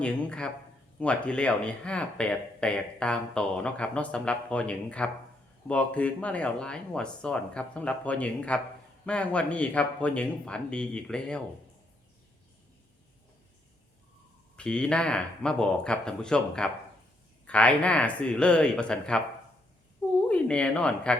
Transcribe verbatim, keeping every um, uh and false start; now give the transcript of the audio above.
หญิงครับ งวดที่แล้วนี่ห้าแปดแตกตามต่อเนาะครับเนาะสำหรับพ่อหญิงครับ บอกถือมาแล้วหลายงวดซ้อนครับสำหรับพ่อหญิงครับ มางวดนี้ครับพ่อหญิงฝันดีอีกแล้ว ผีหน้ามาบอกครับท่านผู้ชมครับ ขายหน้าซื้อเลยว่าสันครับอุ้ยแน่นอนครับ